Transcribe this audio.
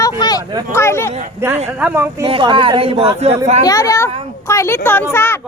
ค่อย เดี๋ยว ถ้ามองตีนก่อนนี่จะลืม เดี๋ยว เดี๋ยว ข่อยลิตนซาด